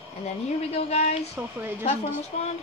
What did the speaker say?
And then here we go, guys. Hopefully it doesn't Platform spawned.